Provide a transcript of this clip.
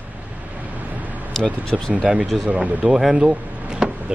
Got the chips and damages around the door handle. The